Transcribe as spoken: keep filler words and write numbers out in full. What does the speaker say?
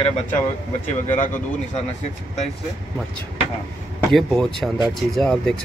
बच्चा बच्चे वगैरह को दूर निशाना सीख सकता है इससे। अच्छा, हाँ, ये बहुत शानदार चीज़ है, आप देख।